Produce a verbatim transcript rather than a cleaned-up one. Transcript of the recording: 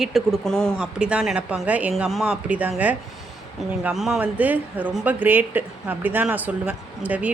கொடுக்கணும் அப்படி தான் நினப்பாங்க. எங்கள் அம்மா அப்படி தாங்க. எங்கள் அம்மா வந்து ரொம்ப கிரேட்டு அப்படி தான் நான் சொல்லுவேன். இந்த வீ.